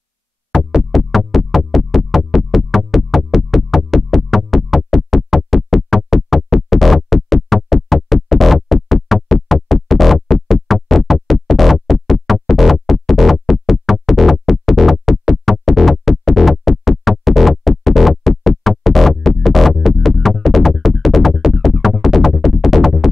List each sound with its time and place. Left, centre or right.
0.7 s music: centre